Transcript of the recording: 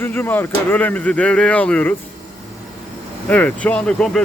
Üçüncü marka rölemizi devreye alıyoruz. Evet, şu anda komple.